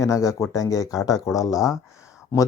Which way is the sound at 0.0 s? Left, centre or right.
Left.